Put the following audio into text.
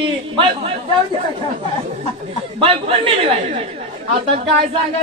बायको पण मेली बाई. आता काय सांगायचं?